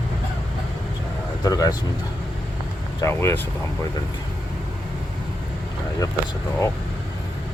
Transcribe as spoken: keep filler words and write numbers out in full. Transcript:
잘 들어가 있습니다. 자, 위에서도 한번 보여드릴게요. 자, 옆에서도.